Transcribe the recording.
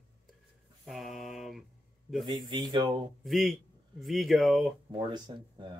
Viggo. Viggo. Mortensen.